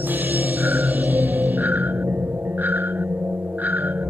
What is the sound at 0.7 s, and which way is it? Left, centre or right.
Music, right.